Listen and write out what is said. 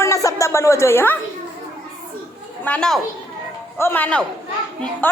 શબ્દ બનવો જોઈએ. હા, માનવ, ઓ માનવ.